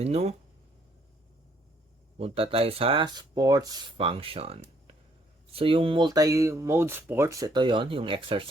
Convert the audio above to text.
Menu. Punta tayo sa sports function. So, yung multi-mode sports, ito yon, yung exercise.